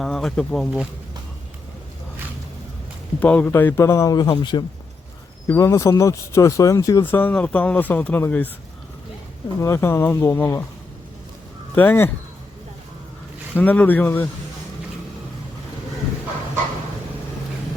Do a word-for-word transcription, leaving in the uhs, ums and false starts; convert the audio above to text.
നാളൊക്കെ പോകുമ്പോൾ ഇപ്പോൾ അവൾക്ക് ടൈഫോയിഡാണ് അവൾക്ക് സംശയം. ഇവിടെ നിന്ന് സ്വന്തം ച- സ്വയം ചികിത്സ നടത്താനുള്ള ശ്രമത്തിലാണ് ഗൈസ്. ഇവിടെ കാണാൻ തോന്നുള്ള തേങ്ങ നിന്നല്ലേ വിളിക്കണത്.